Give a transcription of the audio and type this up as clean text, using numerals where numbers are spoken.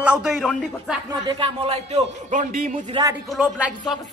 लाउँदै रन्डीको चाक नदेखा मलाई त्यो रन्डी मुजी राडीको लोभ लागिसक्यो।